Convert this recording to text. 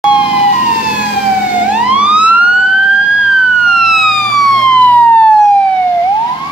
(no speech)